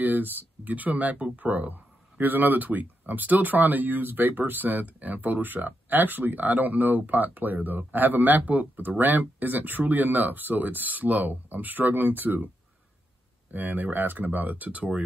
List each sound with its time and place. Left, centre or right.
0.0 s speech: right
13.5 s speech: right